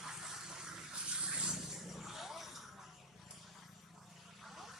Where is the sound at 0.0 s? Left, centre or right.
Centre.